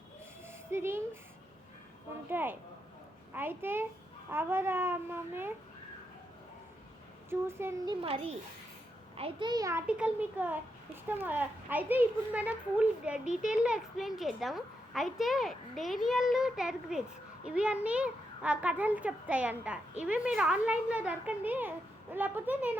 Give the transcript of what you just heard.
Strings ఉంటాయి. అయితే అవరామమే చూసింది మరి. అయితే ఈ ఆర్టికల్ మీకు ఇష్టం. అయితే ఇప్పుడు మనం ఫుల్ డీటెయిల్లో ఎక్స్ప్లెయిన్ చేద్దాం. అయితే డేనియల్ టెర్గ్రిడ్స్ ఇవి అన్నీ కథలు చెప్తాయంట. ఇవి మీరు ఆన్లైన్లో దొరకండి, లేకపోతే నేను.